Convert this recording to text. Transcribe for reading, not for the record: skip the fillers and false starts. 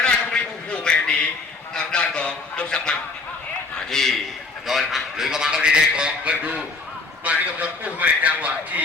ราชบุรีโอ้โหแม่นี้ทางด้านของลงศักดิ์มา ที่ดอนอ่ะลุยเข้ามาครับเด็กๆของเพื่อนครูมาที่กับโอ้แม่จังหวะที่